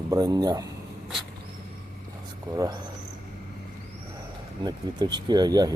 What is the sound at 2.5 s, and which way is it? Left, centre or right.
Speech, centre.